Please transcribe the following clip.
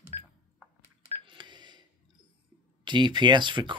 GPS